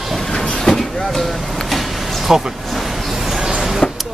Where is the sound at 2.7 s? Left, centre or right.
Centre.